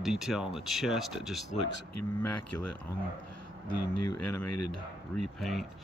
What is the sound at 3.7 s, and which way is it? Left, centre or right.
Speech, left.